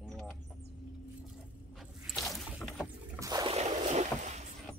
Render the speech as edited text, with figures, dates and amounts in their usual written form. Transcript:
Vamos lá.